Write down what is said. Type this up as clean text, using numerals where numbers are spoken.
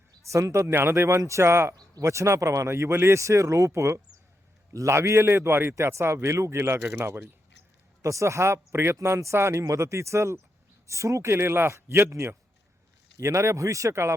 संत ज्ञानदेवांच्या वचनाप्रमाणे इवलेसे रोप लावियले द्वारी त्याचा वेलू गेला गगनावरी, तसं हा प्रयत्नांचा आणि मदतीचं सुरू केलेला यज्ञ येणाऱ्या भविष्यकाळा.